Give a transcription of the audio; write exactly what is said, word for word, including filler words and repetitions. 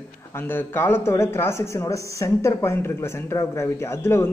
அந்த காலத்தோட cross செக்ஷனோட centre point இருக்குல்ல, centre of gravity, அதில் வந்து.